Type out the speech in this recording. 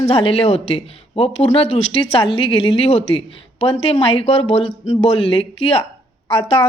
झालेले होते व पूर्ण दृष्टी चालली गेलेली होती. पण ते माईकवर बोलले की आता.